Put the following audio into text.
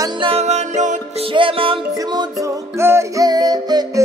Vana vanochema mudzimu dzoka ye.